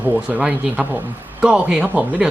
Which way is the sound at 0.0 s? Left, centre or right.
Centre.